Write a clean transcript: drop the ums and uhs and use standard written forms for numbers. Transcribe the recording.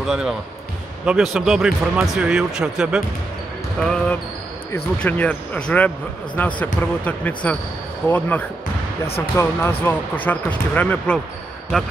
Dan i vama. Dobio sam dobru informaciju i juče od tebe. Izvučen je žreb, zna se prva utakmica odmah, ja sam to nazvao košarkaški vremeplov. Dakle,